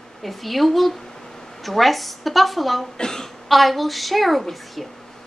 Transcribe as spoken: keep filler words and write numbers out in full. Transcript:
If you will dress the buffalo, I will share with you.